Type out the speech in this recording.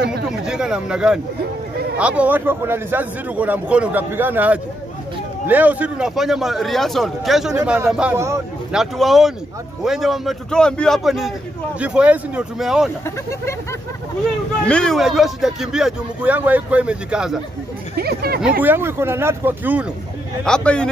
Mtu mjinga namna gani? Hapo watu wako na risasi, sisi tuko na mkono, utapigana aje? Leo sisi tunafanya rehearsal, kesho ni maandamano na tuwaoni wenye wametutoa mbio hapo ni G4S ndio tumeona. Mimi unajua sijakimbia juu mguu yangu haikuwa imejikaza. Mguu yangu iko na nut kwa kiuno. Hapa.